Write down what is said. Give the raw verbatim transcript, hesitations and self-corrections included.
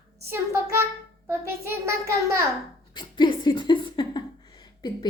Всем пока, подписывайтесь на канал. Підписуйтесь. Підписуйтесь.